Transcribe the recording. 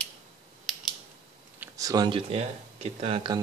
Selanjutnya kita akan